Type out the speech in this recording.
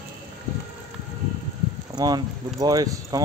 Come on, good boys, come.